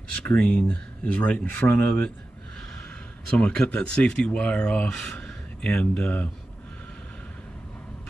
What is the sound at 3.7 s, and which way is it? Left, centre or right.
Speech, left.